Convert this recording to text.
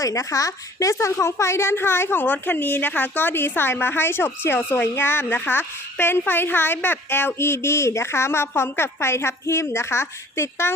นะคะ ในส่วนของไฟด้านท้ายของรถคันนี้นะคะ ก็ดีไซน์มาให้โฉบเฉี่ยวสวยงามนะคะ เป็นไฟท้ายแบบ LED นะคะ มาพร้อมกับไฟทับทิมนะคะ ติดตั้ง